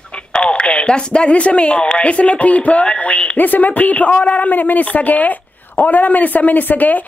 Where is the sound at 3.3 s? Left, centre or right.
Left.